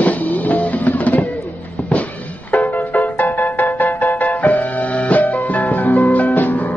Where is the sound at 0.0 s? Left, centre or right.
Left.